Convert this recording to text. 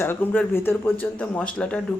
চাল কুমড়োর ভেতর পর্যন্ত মশলাটা।